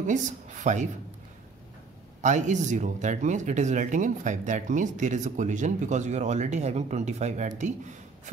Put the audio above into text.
Is 5, I is 0, that means it is resulting in 5. That means there is a collision because you are already having 25 at the